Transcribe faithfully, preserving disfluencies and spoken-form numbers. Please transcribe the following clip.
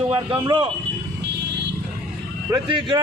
వర్గంలో ప్రతి గ్రామ.